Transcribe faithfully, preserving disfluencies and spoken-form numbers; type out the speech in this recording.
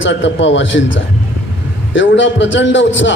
टप्पा वाशींचा आहे. एवढा प्रचंड उत्साह.